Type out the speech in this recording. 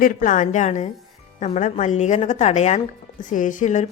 ഒരു പ്ലാന്റാണ്. നമ്മളെ മലിനീകരണമൊക്കെ തടയാൻ ശേഷിയുള്ളൊരു.